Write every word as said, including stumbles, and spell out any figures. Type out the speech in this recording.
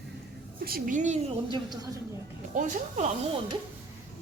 혹시 미니는 언제부터 사전 예약해요? 어, 생각보다 안 먹었는데?